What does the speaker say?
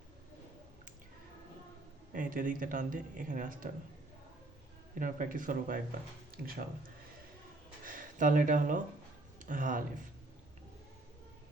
এই তো এদিক দিয়ে টান দিয়ে এখানে আসতে হবে। এটা প্র্যাকটিস করবো কয়েকবার ইনশাআল্লাহ। তাহলে এটা হলো হা আলিফ।